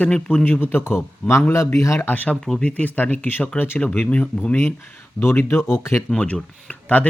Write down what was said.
শ্রেণীর পুঞ্জীভূত ক্ষোভ। বাংলা, বিহার, আসাম প্রভৃতি স্থানে কৃষকরা ছিল ভূমিহীন, দরিদ্র ও ক্ষেত মজুর। তাদের